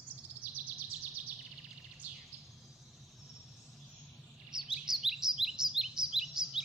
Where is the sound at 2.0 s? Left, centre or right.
Right.